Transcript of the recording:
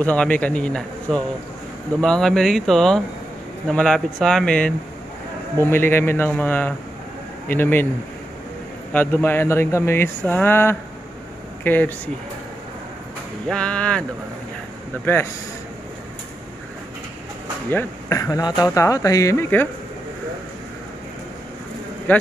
Kami kanina. So, dumaan kami rito na malapit sa amin. Bumili kami ng mga inumin. At dumaan na rin kami sa KFC. Ayan, dumaan kami yan. The best. Ayan. Wala katao-tao, tahimik eh.